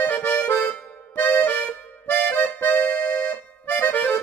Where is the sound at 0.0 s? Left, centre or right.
Left.